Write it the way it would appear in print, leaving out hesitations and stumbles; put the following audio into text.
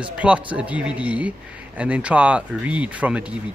Is plot a DVD and then try read from a DVD.